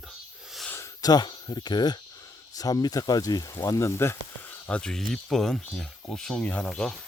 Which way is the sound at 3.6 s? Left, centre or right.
Left.